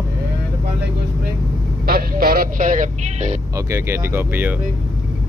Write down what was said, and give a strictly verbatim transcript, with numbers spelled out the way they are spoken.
Eh, depan Lego Spring. Pas barat saya, Cap. Oke oke, di copy yuk.